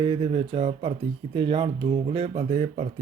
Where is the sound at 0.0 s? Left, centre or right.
Centre.